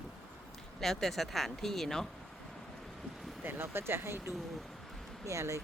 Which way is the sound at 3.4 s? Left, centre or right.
Right.